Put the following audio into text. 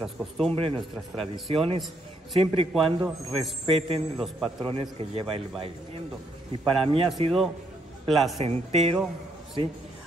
Costumbres, nuestras tradiciones, siempre y cuando respeten los patrones que lleva el baile. Y para mí ha sido placentero, ¿sí?